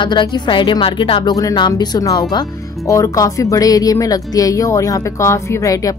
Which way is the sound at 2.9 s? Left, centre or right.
Left.